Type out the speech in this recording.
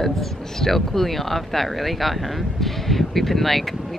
It's still cooling off. That really got him. We've been like, we